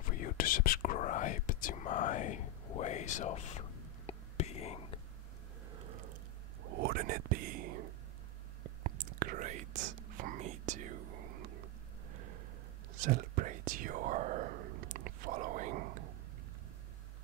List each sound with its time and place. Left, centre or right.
0.0 s whispering: left
5.7 s a sound: right
6.6 s whispering: right